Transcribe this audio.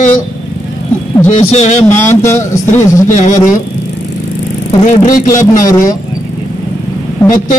JCI Mahanta Shri ಅವರು, Rotary ಕ್ಲಬ್ನವರು ಮತ್ತು.